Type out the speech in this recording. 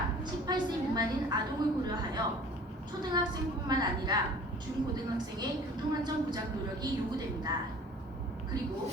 18세 미만인 아동을 고려하여 초등학생뿐만 아니라 중고등학생의 교통안전 보장 노력이 요구됩니다. 그리고